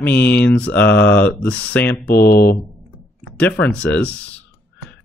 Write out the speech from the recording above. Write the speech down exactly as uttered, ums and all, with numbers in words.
Means uh, the sample differences